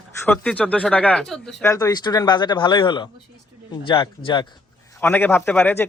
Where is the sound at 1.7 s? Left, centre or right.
Centre.